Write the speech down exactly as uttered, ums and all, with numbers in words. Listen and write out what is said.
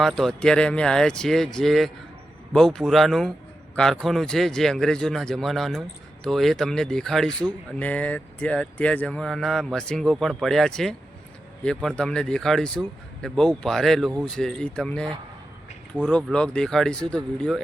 તો અત્યારે અમે આવ્યા છીએ જે બહુ પુરાનું કારખાનું છે, જે અંગ્રેજોના જમાનાનું, તો એ તમને દેખાડીશું. અને ત્યાં ત્યાં જમાનાના મશીનો પણ પડ્યા છે, એ પણ તમને દેખાડીશું. ને બહુ ભારે લોહું છે, એ તમને પૂરો બ્લોગ દેખાડીશું. તો વિડીયો.